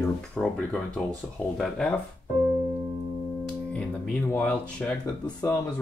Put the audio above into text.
You're probably going to also hold that F. In the meanwhile, check that the thumb is